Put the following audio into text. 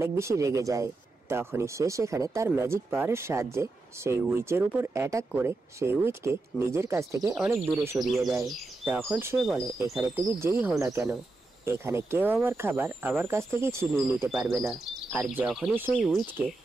বেশি রেগে যায়। তখনই সে সেখানে তার ম্যাজিক পাওয়ারের সাহায্যে সেই উইচের উপর অ্যাটাক করে সেই উইচকে নিজের কাছ থেকে অনেক দূরে সরিয়ে দেয়। তখন সে বলে, এখানে তুমি যেই হও না কেন, এখানে কেউ আমার খাবার আমার কাছ থেকে ছিনিয়ে নিতে পারবে না। আর যখনই সেই উইচকে